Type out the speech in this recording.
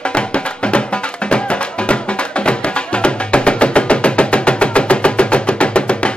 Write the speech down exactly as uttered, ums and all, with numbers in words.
(no speech)